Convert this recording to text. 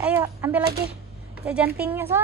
Ayo ambil lagi jajan pinknya.